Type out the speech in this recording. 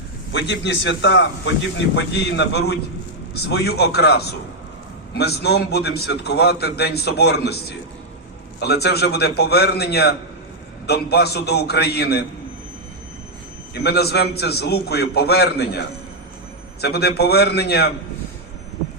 Подібні свята, подібні події наберуть свою окрасу. Ми знов будемо святкувати День Соборності. Але це вже буде повернення Донбасу до України. І ми назвемо це злукою повернення. Це буде повернення.